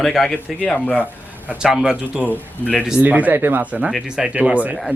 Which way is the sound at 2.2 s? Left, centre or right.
Left.